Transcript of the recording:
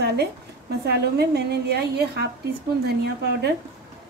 मसालों में मैंने लिया ये हाफ टी स्पून धनिया पाउडर,